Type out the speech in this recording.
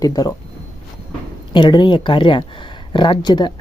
ಎರಡನೆಯ ಕಾರ್ಯ ರಾಜ್ಯದ.